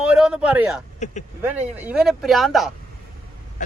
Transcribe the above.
ഓരോന്ന് പറയാ. ഇവന് പ്രാന്താ.